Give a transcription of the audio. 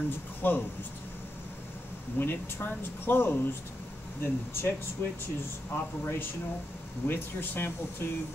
Closed. When it turns closed, then the check switch is operational with your sample tube.